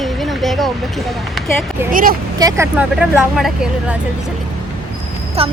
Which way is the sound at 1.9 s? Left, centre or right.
Right.